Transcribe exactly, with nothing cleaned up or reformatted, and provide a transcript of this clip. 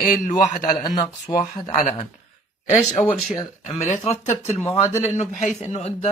L واحد على N ناقص واحد على N. إيش أول شيء عملت؟ رتبت المعادلة انه بحيث انه أقدر.